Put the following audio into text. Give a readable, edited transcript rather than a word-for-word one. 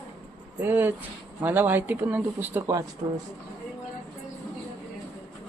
तेच मला माहिती पण नाही तू पुस्तक वाचतोस.